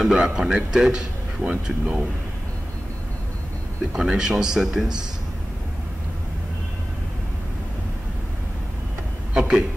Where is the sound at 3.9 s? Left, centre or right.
Centre.